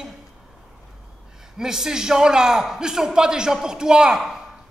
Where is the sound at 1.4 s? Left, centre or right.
Centre.